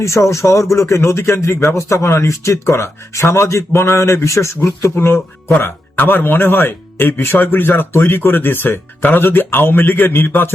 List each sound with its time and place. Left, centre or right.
0.0 s speech: left